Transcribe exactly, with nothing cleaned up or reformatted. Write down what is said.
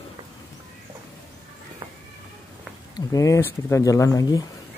Oke, kita jalan lagi.